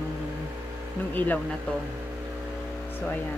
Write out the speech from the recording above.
Nung ilaw na to. So, ayan.